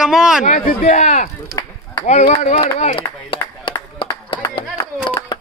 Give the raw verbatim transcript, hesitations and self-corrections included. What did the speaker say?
Come on. वाढ वाढ वाढ वाढ.